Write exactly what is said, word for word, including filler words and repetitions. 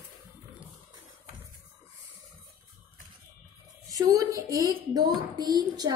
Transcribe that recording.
शून्य एक दो तीन चार।